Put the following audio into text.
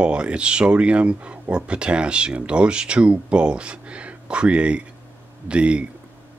It's sodium or potassium. Those two both create the